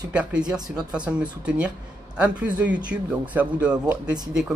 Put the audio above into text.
Super plaisir, c'est une autre façon de me soutenir. En plus de YouTube, donc c'est à vous de décider.